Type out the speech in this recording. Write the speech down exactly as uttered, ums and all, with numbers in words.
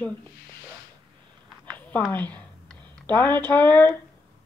Fine. Dinosaur.